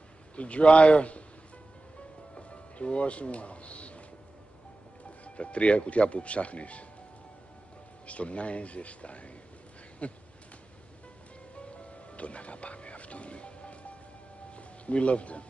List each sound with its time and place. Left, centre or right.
0.4 s a man's voice: left
2.3 s speech: left
5.2 s speech: left
8.1 s speech: left
11.5 s music: left